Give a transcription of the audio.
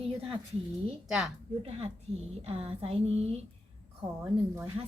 ยุทธหัตถี จ้ะ ยุทธหัตถีไซส์นี้ขอ150